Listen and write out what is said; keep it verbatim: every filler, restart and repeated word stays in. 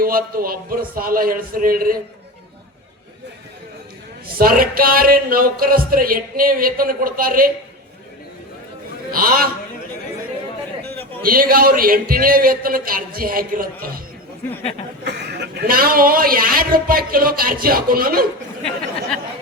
ಇವತ್ತು ಒಬ್ಬರು ಸಾಲ ಹೆಸರು ಹೇಳ್ರಿ. ಸರ್ಕಾರಿ ನೌಕರಸ್ಥರ ಎಷ್ಟನೇ ವೇತನ ಕೊಡ್ತಾರ್ರಿ? ಆ ಈಗ ಅವ್ರು ಎಂಟನೇ ವೇತನಕ್ಕೆ ಅರ್ಜಿ ಹಾಕಿರತ್ತ. ನಾವು ಎರಡ್ ರೂಪಾಯಿ ಕಿಲೋಕ್ ಅರ್ಜಿ ಹಾಕೋಣ.